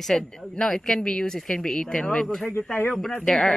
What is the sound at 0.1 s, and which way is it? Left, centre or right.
A woman's voice, centre.